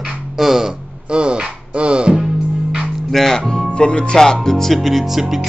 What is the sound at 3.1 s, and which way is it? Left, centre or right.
Speech, centre.